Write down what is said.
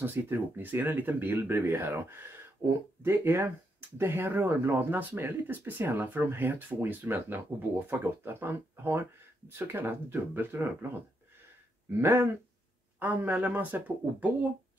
Som sitter ihop. Ni ser en liten bild bredvid här då. Och det är det här rörbladen som är lite speciella för de här två instrumenten, oboe och fagott, att man har så kallat dubbelt rörblad. Men anmäler man sig på oboe.